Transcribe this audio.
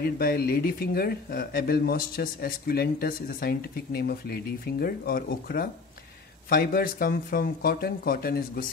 By ladyfinger, Abelmoschus esculentus is a scientific name of ladyfinger or okra. Fibers come from cotton. Cotton is